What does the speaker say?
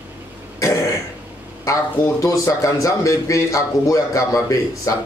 Akotosaka Nzambe mpe akoboyaka mabe.